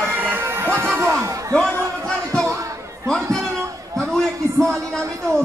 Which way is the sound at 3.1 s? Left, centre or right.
Centre.